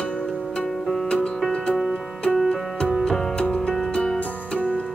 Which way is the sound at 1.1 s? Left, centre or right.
Left.